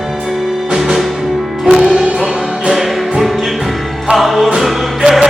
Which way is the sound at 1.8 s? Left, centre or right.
Right.